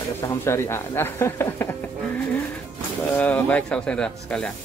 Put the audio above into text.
Ada saham syariah. Baik sahabat Hendra sekalian.